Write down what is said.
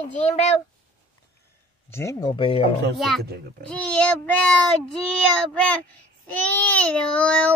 Jingle Bell. Jingle Bell. I'm so sick of Jingle Bell. Jingle bell, jingle bell, see.